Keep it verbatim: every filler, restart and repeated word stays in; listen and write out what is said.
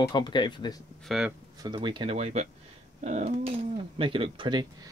More complicated for this for for the weekend away, but uh, make it look pretty.